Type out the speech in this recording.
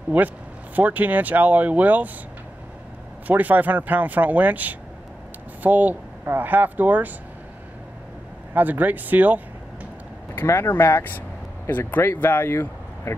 With 14-inch alloy wheels, 4,500 pound front winch, full half doors, has a great seal. The Commander Max is a great value at a